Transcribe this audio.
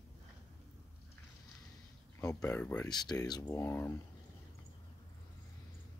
Hope everybody stays warm.